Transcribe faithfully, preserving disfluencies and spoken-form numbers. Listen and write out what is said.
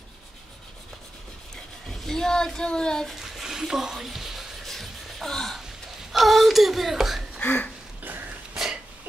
Ja, to je boli. O, to je.